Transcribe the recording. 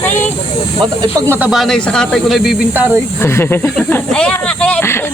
Pag mataba na yung sa katay ko na ibibintar eh. Kaya nga, kaya ibigay.